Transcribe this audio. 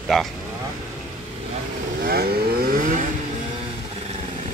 Dag.